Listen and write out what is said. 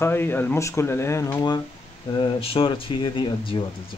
المشكل الآن هو شورت في هذه الديود.